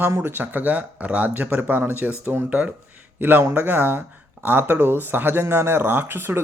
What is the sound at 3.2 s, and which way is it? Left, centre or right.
Speech, right.